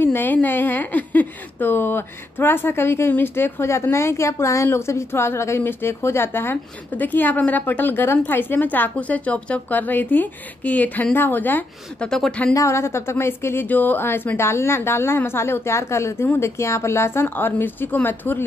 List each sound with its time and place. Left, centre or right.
0.0 s a woman's voice: left
12.0 s speech: centre
12.5 s a woman's voice: left
13.7 s a woman's voice: left